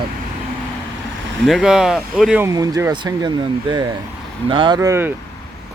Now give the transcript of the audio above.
내가 어려운 문제가 생겼는데 나를